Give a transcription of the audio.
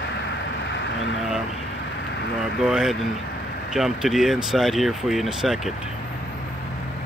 And I'm gonna go ahead and jump to the inside here for you in a second.